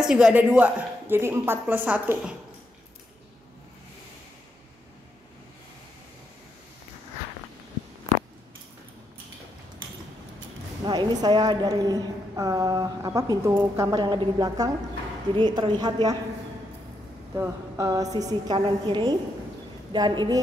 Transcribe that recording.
Juga ada 2, jadi 4 plus 1. Nah, ini saya dari pintu kamar yang ada di belakang, jadi terlihat ya tuh sisi kanan kiri. Dan ini